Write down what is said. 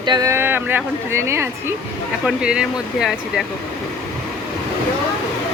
এটা আমরা এখন ট্রেনে আছি, এখন ট্রেনের মধ্যে আছি দেখো।